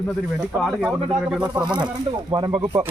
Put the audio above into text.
വേണ്ടി കാട് കയറുന്നതിന് വേണ്ടിയുള്ള ശ്രമങ്ങൾ വനം വകുപ്പ്.